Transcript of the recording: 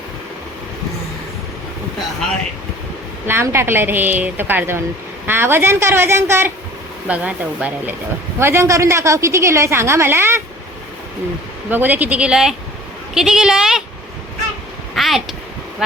लांब टाकलाय रे तो कार्टून. हा, वजन कर, वजन कर. बघा आता उभा राहिला तेव्हा. वजन करून दाखव, किती किलो आहे सांगा मला. बघू दे किती किलो आहे, किती किलो आहे? 8.